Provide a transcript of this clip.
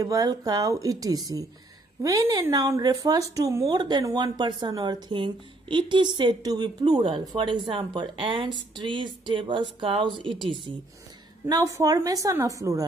Table, cow, etc. When a noun refers to more than one person or thing, it is said to be plural. For example, ants, trees, tables, cows, etc. Now, formation of plural.